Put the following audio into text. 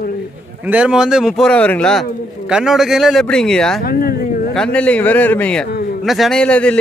இந்த எருமை வந்து 30 ரூபா வருங்களா? கண்ணோட இல்லை எப்படிங்கய்யா? கண்ணு இல்லைங்க, வெறும் எருமைங்க. இன்னும் சென்னையில் இது.